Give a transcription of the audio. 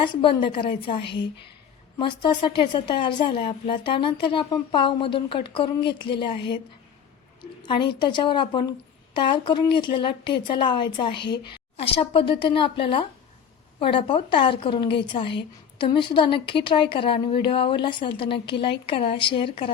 Gas बंद करायचा आहे. मस्त असा ठेचा तयार झाला आहे आपला. त्यानंतर आपण पावमधून कट करून घेतलेले आहेत आणि त्याच्यावर आपण तयार करून घेतलेला ठेचा लावायचा आहे. अशा पद्धतीने आपल्याला वडापाव तयार करून घ्यायचा आहे. तुम्हीसुद्धा नक्की ट्राय करा आणि व्हिडिओ आवडला असेल तर नक्की लाईक करा, शेअर करा.